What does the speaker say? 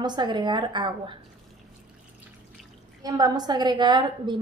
Vamos a agregar agua. Bien, vamos a agregar